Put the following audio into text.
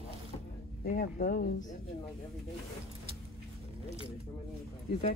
They have those. Is that